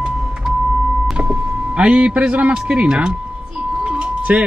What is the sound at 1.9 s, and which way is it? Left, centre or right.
Speech, right.